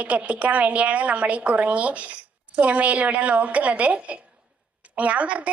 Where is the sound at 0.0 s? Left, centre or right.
Right.